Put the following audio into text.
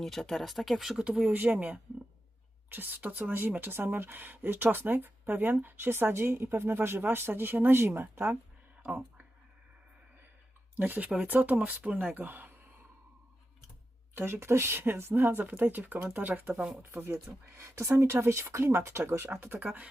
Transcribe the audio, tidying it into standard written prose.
Teraz, tak jak przygotowują ziemię, czy to co na zimę. Czasami czosnek pewien się sadzi i pewne warzywa sadzi się na zimę, tak? O. No i ktoś powie, co to ma wspólnego? To jeżeli ktoś się zna, zapytajcie w komentarzach, to wam odpowiedzą. Czasami trzeba wejść w klimat czegoś, a to taka